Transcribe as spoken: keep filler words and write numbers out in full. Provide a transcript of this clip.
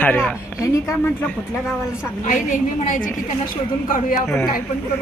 अरे वा. ह्यांनी काय म्हटलं, कुठल्या गावाला सांगली? आई नेहमी म्हणायचे की त्यांना शोधून काढूया आपण, काय पण करू.